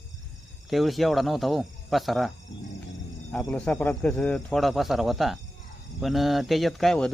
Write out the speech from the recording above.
त्यावेळेस एवढा नव्हता हो पसारा. आपलं सफरात कसं थोडा पसारा होता, पण त्याच्यात काय होतं.